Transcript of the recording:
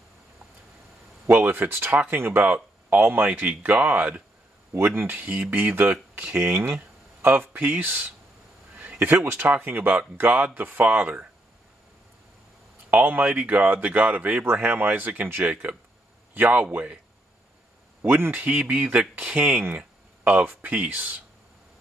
Well, if it's talking about Almighty God, wouldn't he be the King of Peace? If it was talking about God the Father, Almighty God, the God of Abraham, Isaac, and Jacob, Yahweh, wouldn't he be the King of Peace?